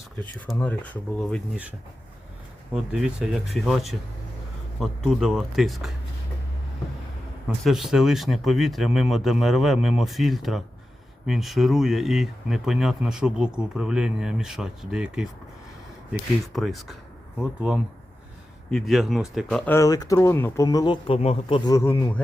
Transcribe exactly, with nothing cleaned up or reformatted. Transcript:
Включу фонарик, щоб було видніше. От дивіться, як фігаче оттуда тиск. Оце ж все лишнє повітря мимо Д М Р В, мимо фільтра. Він шурує, і непонятно, що блоку управління мішать, де який, який вприск. От вам і діагностика. А електронно помилок по, мо- по двигуну.